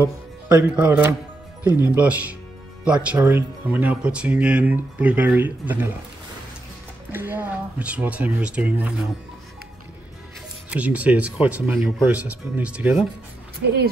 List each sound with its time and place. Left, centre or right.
0.0 s speech: centre
7.1 s speech: centre
10.7 s speech: centre
13.6 s speech: right